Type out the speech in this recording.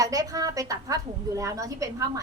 อยากได้ผ้าไปตัดผ้าถุงอยู่แล้วเนาะที่เป็นผ้าไหม